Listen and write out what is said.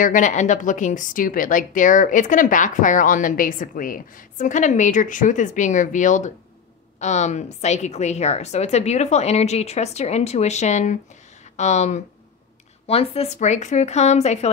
They're going to end up looking stupid. Like it's going to backfire on them, basically. Some kind of major truth is being revealed psychically here. So it's a beautiful energy. Trust your intuition. Once this breakthrough comes, I feel